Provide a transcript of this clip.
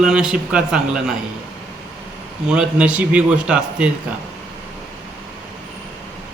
नशीब का चांगलं नाही? मुळात नशीब ही गोष्ट असतेच का?